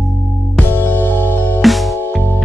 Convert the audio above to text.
(no speech)